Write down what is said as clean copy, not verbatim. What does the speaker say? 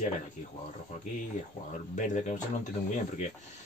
Que hay aquí, el jugador rojo aquí, el jugador verde, que no entiendo muy bien porque.